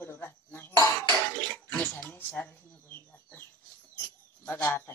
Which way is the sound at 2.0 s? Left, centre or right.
Left.